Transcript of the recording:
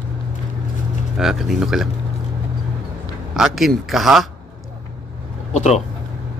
Ah, kanino ka lang? Akin ka ha? Otro.